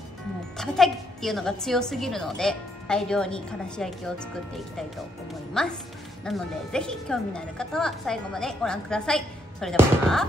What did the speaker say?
もう食べたいっていうのが強すぎるので、大量にからし焼きを作っていきたいと思います。なのでぜひ興味のある方は最後までご覧ください。それでは。